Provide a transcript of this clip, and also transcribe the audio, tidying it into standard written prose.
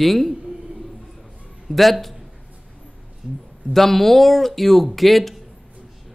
That the more you get